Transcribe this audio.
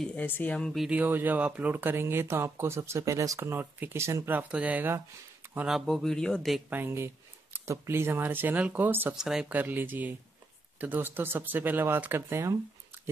ऐसी हम वीडियो जब अपलोड करेंगे तो आपको सबसे पहले उसका नोटिफिकेशन प्राप्त हो जाएगा और आप वो वीडियो देख पाएंगे। तो प्लीज़ हमारे चैनल को सब्सक्राइब कर लीजिए। तो दोस्तों, सबसे पहले बात करते हैं हम।